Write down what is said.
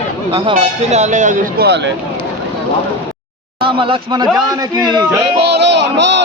ఆహా, వచ్చిందా లేదా చూసుకోవాలి. రామ లక్ష్మణ జానకి. జై బోలో హనుమాన్.